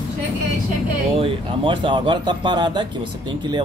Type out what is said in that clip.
Cheguei, cheguei. Oi, a mostra agora tá parada aqui. Você tem que ler.